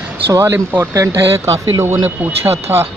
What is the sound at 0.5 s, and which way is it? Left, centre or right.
Speech, right.